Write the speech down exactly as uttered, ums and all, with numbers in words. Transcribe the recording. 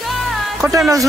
कति टाइम लाग्छ?